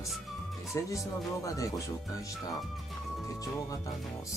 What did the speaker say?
先日の動画でご紹介した手帳型の